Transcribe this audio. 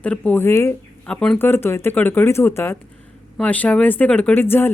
तर पोहे आपण करतोय ते कडकडीत होतात. मग अशा वेळेस ते कडकडीत झाले.